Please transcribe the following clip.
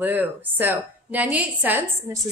So 98 cents, and this is